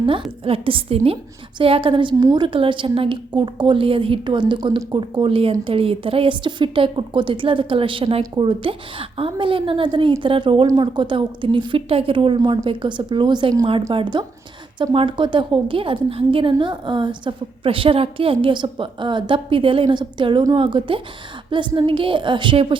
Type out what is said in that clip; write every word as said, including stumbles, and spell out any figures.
ಲಟ್ಟಿಸ್ತೀನಿ. So ಯಾಕಂದರೆ ಮೂರು colour ಚೆನ್ನಾಗಿ ಕೂಡ್ಕೊಳ್ಳಿ, ಅದು ಹಿಟ್ಟು ಒಂದಕ್ಕೊಂದು ಕೂಡ್ಕೊಳ್ಳಿ ಅಂತೇಳಿ ಈ ಥರ ಎಷ್ಟು ಫಿಟ್ಟಾಗಿ ಕುಟ್ಕೋತೈತಲ್ಲ ಅದು ಕಲರ್ ಚೆನ್ನಾಗಿ ಕೂಡುತ್ತೆ. ಆಮೇಲೆ ನಾನು ಅದನ್ನು ಈ ಥರ ರೋಲ್ ಮಾಡ್ಕೋತಾ ಹೋಗ್ತೀನಿ. ಫಿಟ್ಟಾಗಿ ರೋಲ್ ಮಾಡಬೇಕು, ಸ್ವಲ್ಪ ಲೂಸಾಗಿ ಮಾಡಬಾರ್ದು. ಸೊ ಮಾಡ್ಕೋತಾ ಹೋಗಿ ಅದನ್ನು ಹಾಗೆ ನಾನು ಸ್ವಲ್ಪ ಪ್ರೆಷರ್ ಹಾಕಿ ಹಾಗೆ ಸ್ವಲ್ಪ ದಪ್ಪ ಇದೆಯಲ್ಲ, ಇನ್ನೂ ಸ್ವಲ್ಪ ತೆಳುವೂ ಆಗುತ್ತೆ, ಪ್ಲಸ್ ನನಗೆ ಶೇಪು.